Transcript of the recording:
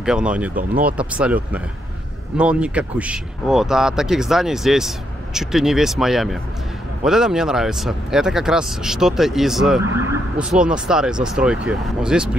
Говно, а не дом. Ну вот абсолютное. Но он никакущий. Вот, а таких зданий здесь чуть ли не весь Майами. Вот это мне нравится. Это как раз что-то из условно старой застройки. Вот здесь.